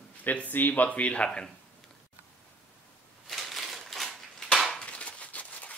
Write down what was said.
Let's see what will happen.